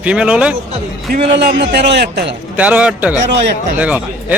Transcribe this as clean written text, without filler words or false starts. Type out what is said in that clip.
Female হলে? Female হলে আপনার 13,000 টাকা। 13,000 টাকা। 13,000 টাকা। দেখো।